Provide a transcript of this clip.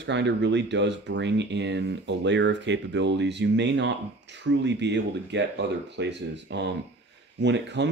Grinder really does bring in a layer of capabilities you may not truly be able to get other places. When it comes